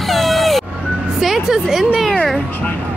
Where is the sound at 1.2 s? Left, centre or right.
Centre.